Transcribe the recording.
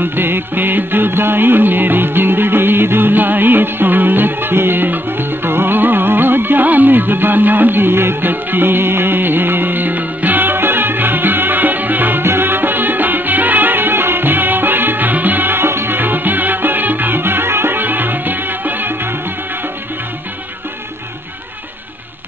दे के जुदाई मेरी जिंदड़ी रुलाई सुन लच्छिए, ओ जान ज़बाना दिए कच्चिए।